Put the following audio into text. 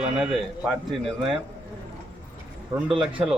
అనేది పార్టీ నిర్ణయం. 2 లక్షలు.